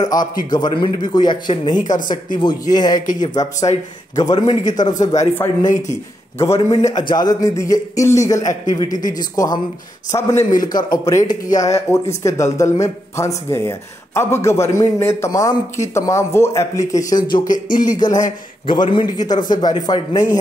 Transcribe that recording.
आपकी गवर्नमेंट भी कोई एक्शन नहीं कर सकती। वो ये है कि ये वेबसाइट गवर्नमेंट की तरफ से वेरीफाइड नहीं थी, गवर्नमेंट ने इजाज़त नहीं दी, ये इलीगल एक्टिविटी थी जिसको हम सब ने मिलकर ऑपरेट किया है और इसके दलदल में फंस गए हैं। अब गवर्नमेंट ने तमाम की तमाम वो एप्लीकेशन जो कि इलीगल हैं, गवर्नमेंट की तरफ से वेरीफाइड नहीं है।